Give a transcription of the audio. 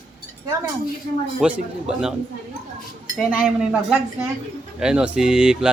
Kaya, O, sige, ba na? Kaya na mo na yung mag-vlogs, ne? Ayun o, si